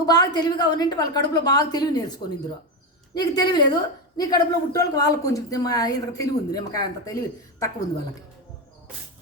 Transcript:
బాగా తెలివిగా ఉన్నింటే వాళ్ళ కడుపులో బాగా తెలివి నేర్చుకొని ఇందులో. నీకు తెలివి లేదు, నీ కడుపులో పుట్టోళ్ళకి వాళ్ళకి కొంచెం ఇంత తెలివి ఉంది, నిమ్మకాయ అంత తెలివి తక్కువ ఉంది వాళ్ళకి.